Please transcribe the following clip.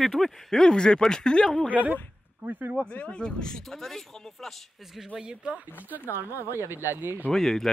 Il est tombé. Mais oui, vous avez pas de lumière, vous, regardez. Comment il fait noir. Mais oui, du coup, je suis tombé. Attendez, je prends mon flash. Parce que je voyais pas. Et dis-toi que normalement, avant, il y avait de la neige. Ouais, il y avait de la